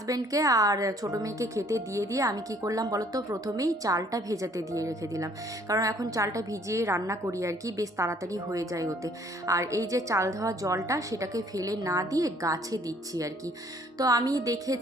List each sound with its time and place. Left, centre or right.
0.1 s speech: right